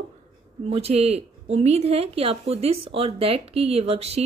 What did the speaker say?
मुझे उम्मीद है कि आपको दिस और दैट की ये वर्कशीट।